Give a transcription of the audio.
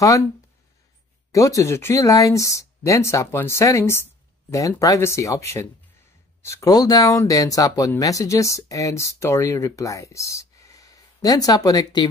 Go to the three lines, then tap on Settings, then Privacy option. Scroll down, then tap on Messages and Story Replies. Then tap on Active.